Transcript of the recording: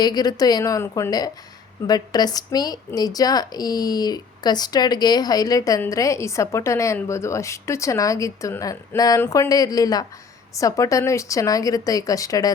ಹೇಗಿರುತ್ತೋ ಏನೋ ಅಂದ್ಕೊಂಡೆ, but trust me, ನಿಜ ಈ ಕಸ್ಟರ್ಡ್ಗೆ ಹೈಲೈಟ್ ಅಂದರೆ ಈ ಸಪೋಟನೇ ಅನ್ಬೋದು. ಅಷ್ಟು ಚೆನ್ನಾಗಿತ್ತು. ನಾನು ಅಂದ್ಕೊಂಡೇ ಇರಲಿಲ್ಲ ಸಪೋಟನೂ ಇಷ್ಟು ಚೆನ್ನಾಗಿರುತ್ತೆ ಈ ಕಸ್ಟರ್ಡಲ್ಲಿ.